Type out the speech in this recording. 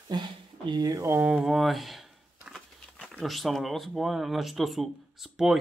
I još samo da ovo pogledam, znači to su spoj.